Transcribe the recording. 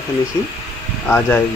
Finishing आ जाएगी।